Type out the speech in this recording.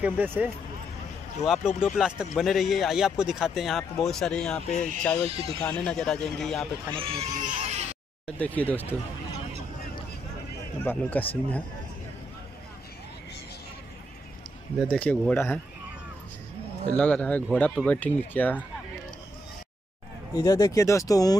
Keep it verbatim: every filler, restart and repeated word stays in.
कैमरे से। तो आप लोग वीडियो लास्ट तक बने रहिए। आइए आपको दिखाते हैं। यहाँ पे बहुत सारे यहाँ पे चाय वाय की दुकानें नजर आ जाएंगी यहाँ पे खाने पीने के लिए। देखिए दोस्तों बालू का सीन है। इधर देखिए घोड़ा है, लग रहा है घोड़ा पे बैठेंगे क्या। इधर देखिए दोस्तों ऊँट।